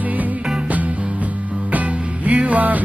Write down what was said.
You are.